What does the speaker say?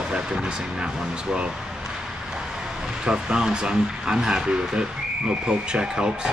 After missing that one as well. Tough bounce. I'm happy with it. A little poke check helps.